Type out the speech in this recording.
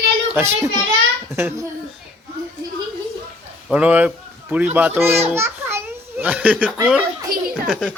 અને પૂરી બાતો કોણ?